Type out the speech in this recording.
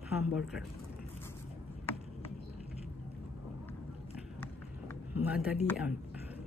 Hamburger. Madalian.